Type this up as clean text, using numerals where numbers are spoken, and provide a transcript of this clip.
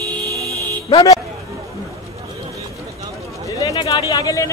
Ma'am. लेना गाड़ी आगे लेना।